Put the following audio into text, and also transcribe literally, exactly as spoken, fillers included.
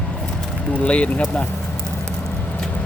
ดูเลนครับนะ